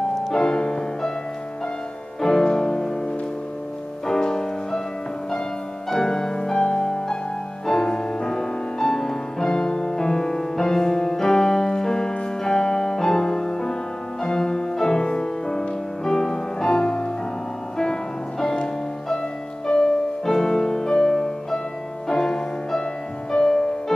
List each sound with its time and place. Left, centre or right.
0.1 s music: centre
0.4 s music: centre
2.2 s music: centre
4.1 s music: centre
5.9 s music: centre
18.4 s music: centre